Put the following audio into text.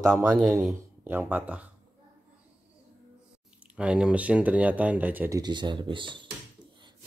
Utamanya ini yang patah. Nah, ini mesin ternyata tidak jadi diservis.